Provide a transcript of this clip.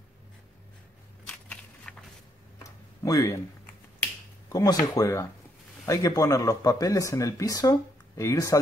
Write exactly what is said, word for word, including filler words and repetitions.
Muy bien. ¿Cómo se juega? Hay que poner los papeles en el piso e ir saltando.